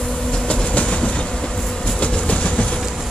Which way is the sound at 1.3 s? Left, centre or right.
Centre.